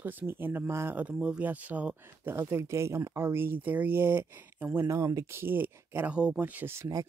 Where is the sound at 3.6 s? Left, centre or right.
Right.